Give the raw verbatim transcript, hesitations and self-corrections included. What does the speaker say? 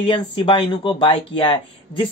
Million Shiba Inu को bye किया है, जिस।